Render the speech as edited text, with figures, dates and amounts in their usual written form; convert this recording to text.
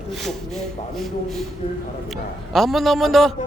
쇼핑에 많은 도움 되시길 바랍니다. 아, 한 번 더, 한 번 더.